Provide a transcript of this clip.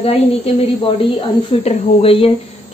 लगा ही नहीं कि मेरी बॉडी अनफिट हो गई है।